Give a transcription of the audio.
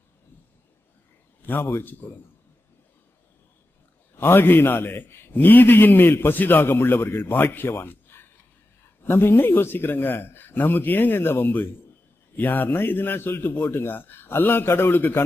ஞாபகம் வச்சுக்கொள்ளணும். ஆகையினாலே நீதியின் மேல் பசிதாகம் உள்ளவர்கள் பாக்கியவான். நம்ம என்ன யோசிக்கிறோங்க, நமக்கு ஏங்க இந்த வம்பு, யாருன்னா இதுனா சொல்லிட்டு போட்டுங்க, எல்லாம் கடவுளுக்கு.